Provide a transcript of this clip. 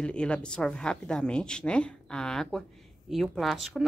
Ele absorve rapidamente, né, a água, e o plástico